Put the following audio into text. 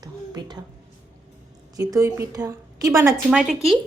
পিঠা, চিতই পিঠা। কি বানাচ্ছি মা, এটা কি?